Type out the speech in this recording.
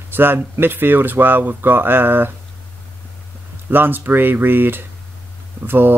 So then midfield as well, we've got Lansbury, Reed, Vaughan.